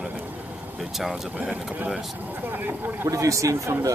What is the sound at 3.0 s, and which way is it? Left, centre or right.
Speech, right.